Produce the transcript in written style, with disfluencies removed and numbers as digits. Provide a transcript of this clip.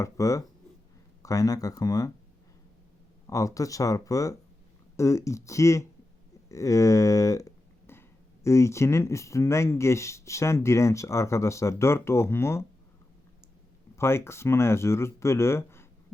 Çarpı kaynak akımı 6 çarpı I2, I2'nin üstünden geçen direnç arkadaşlar 4 ohmu pay kısmına yazıyoruz. Bölü.